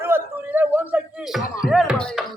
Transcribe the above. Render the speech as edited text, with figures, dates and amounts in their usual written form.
மருவத்தூரிலே ஓம் சக்தி, Melmalayanur.